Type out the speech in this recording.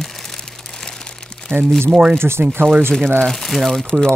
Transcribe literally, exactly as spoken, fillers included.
And these more interesting colors are gonna, you know, include all